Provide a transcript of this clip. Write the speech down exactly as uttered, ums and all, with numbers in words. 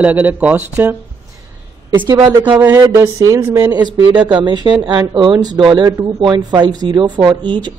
अलग अलग कॉस्ट हैं। इसके बाद लिखा हुआ है the salesman is paid a commission and earns dollar two point five zero for each।